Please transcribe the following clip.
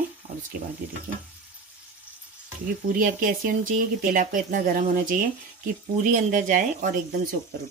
और उसके बाद ये देखिए, क्योंकि पूरी आपकी ऐसी होनी चाहिए कि तेल आपका इतना गर्म होना चाहिए कि पूरी अंदर जाए और एकदम से ऊपर उठे।